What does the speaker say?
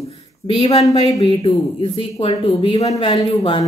B1 by B2 is equal to B1 value 1.